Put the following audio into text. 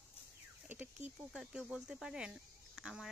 এটা কি পোকা কেউ বলতে পারেন? আমার